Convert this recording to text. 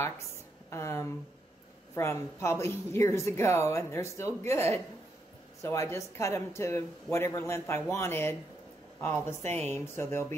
From probably years ago, and they're still good. So I just cut them to whatever length I wanted, all the same, so they'll be